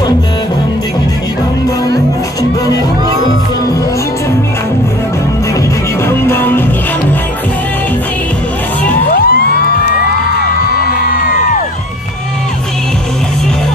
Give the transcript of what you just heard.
Bum diggy diggy bum bum. She burn it up like the summer. She turn me on with a bum diggy diggy bum bum. You got me like crazy.